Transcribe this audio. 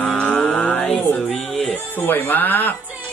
ซวี สวยมาก